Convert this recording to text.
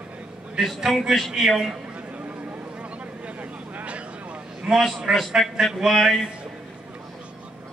Distinguished Iyom, most respected wife.